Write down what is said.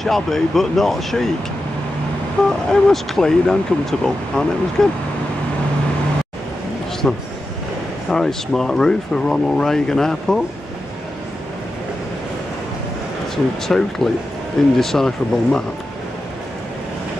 Shabby but not chic. But it was clean and comfortable, and it was good. It's the very smart roof of Ronald Reagan Airport. Some totally indecipherable map.